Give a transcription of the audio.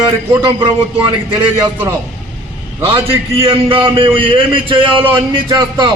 గారి కూటమి ప్రభుత్వానికి తెలియజేస్తున్నాం. రాజకీయంగా మేము ఏమి చేయాలో అన్ని చేస్తాం.